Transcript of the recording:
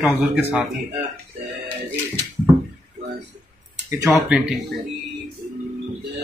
Trouser के साथ है। ये चौक प्रिंटिंग पे।